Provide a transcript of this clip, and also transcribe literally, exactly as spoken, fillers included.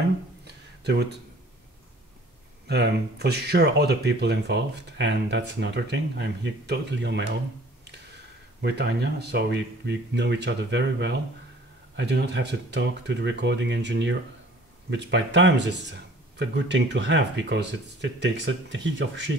There would um, for sure other people involved, and that's another thing. I'm here totally on my own with Anja, so we, we know each other very well. I do not have to talk to the recording engineer, which by times is a good thing to have, because it, it takes a, he or she.